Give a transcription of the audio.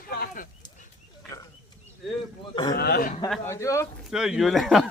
શું ગયું લે?